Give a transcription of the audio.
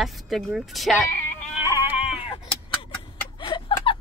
Left the group chat.